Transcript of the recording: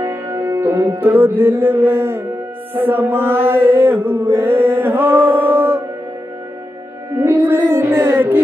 तुम तो दिल में समाये हुए हो, मिलने की।